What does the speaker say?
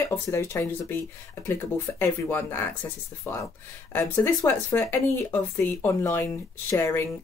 Obviously those changes will be applicable for everyone that accesses the file. So this works for any of the online sharing.